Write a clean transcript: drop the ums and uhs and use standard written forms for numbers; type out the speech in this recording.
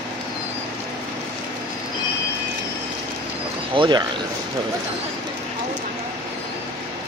好点儿的。